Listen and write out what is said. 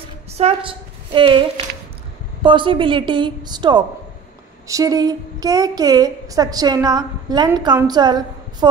Such a possibility? Stop. Shri K. K. Saxena, Learned Counsel.